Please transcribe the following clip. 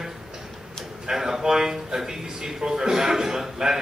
And appoint a TTC program manager.